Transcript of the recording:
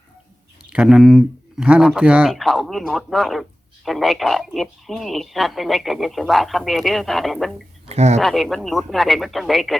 คันนั้นหาลางเทื่อ มีเขามีหลุดเนาะ จังใดก็เอฟซี หาจังใดก็อย่าสิว่าคำแม่เด้อ หาได้มัน ครับ หาได้มันหลุด หาได้มันจังใดก็